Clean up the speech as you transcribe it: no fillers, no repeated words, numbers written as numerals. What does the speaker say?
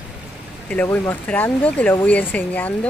Te lo voy mostrando, te lo voy enseñando.